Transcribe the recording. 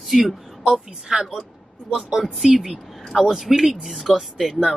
Stew off his hand. It was on TV. I was really disgusted now.